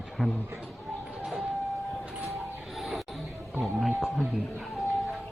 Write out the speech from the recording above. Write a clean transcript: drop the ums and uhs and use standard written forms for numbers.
ชัน กรอบไมคอน